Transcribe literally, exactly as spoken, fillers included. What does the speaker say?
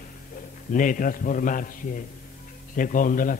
né trasformarsi secondo la